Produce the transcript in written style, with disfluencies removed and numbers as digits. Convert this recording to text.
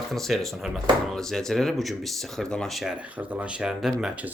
Vaxtınız xeyir olsun, hörmətli kanal izləyiciləri. Bu gün biz sizə Xırdalan şəhəri, Xırdalan şəhərində mərkəzi.